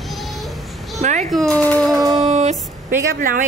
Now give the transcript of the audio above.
Marcus! Wake up lang, wake.